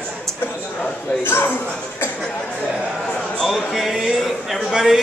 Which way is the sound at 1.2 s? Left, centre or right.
Left.